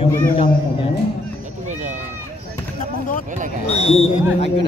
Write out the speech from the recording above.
Nói chung bây giờ với lại cả anh cứ.